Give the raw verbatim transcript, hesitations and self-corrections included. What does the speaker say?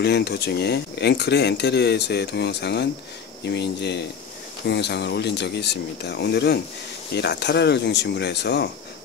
올리는 도중에 ankle의 anterior에서의 동영상은 이미 이제 동영상을 올린 적이 있습니다. 오늘은 이 lateral을 중심으로 해서.